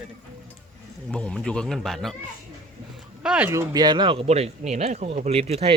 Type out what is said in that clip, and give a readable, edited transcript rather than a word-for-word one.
บ่ฮู้มันอยู่กับเงินบาทเนาะ อยู่เบียร์ลาวก็บ่ได้นี่นะ เขาก็ผลิตอยู่ไทย